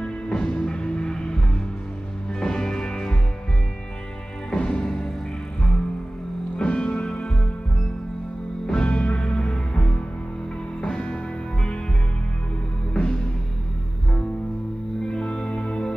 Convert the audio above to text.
(no speech)